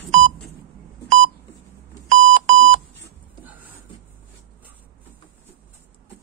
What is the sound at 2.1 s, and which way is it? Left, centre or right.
Alarm clock, right.